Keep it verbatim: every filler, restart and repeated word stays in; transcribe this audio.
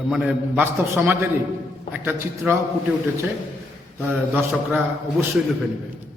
মানে বাস্তব সমাজেরই একটা চিত্র ফুটে উঠেছে। দর্শকরা অবশ্যই লুফে নেবে।